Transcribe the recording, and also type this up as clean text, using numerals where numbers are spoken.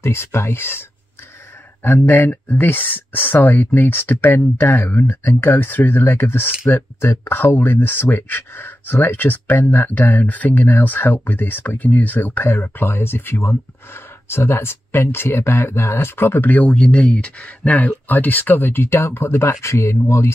this base. And then this side needs to bend down and go through the leg of the hole in the switch. So let's just bend that down. Fingernails help with this, but you can use a little pair of pliers if you want. So that's bent it about that. That's probably all you need. Now, I discovered you don't put the battery in while you're